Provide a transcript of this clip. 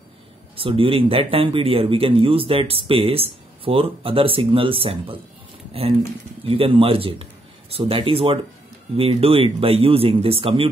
So during that time period, we can use that space for other signal sample and you can merge it. So that is what we do it by using this.